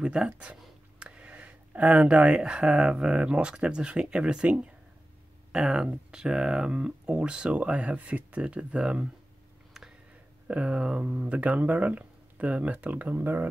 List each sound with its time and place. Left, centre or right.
0.0 s speech: centre
9.8 s a sound: centre
10.5 s speech: centre